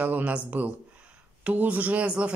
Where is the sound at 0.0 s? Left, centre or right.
Centre.